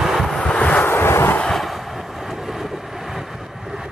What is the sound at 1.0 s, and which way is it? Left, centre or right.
Vehicle, left.